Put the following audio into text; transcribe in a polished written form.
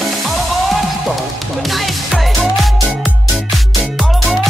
Stars.